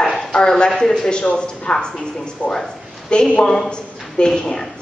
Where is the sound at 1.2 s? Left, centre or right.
Left.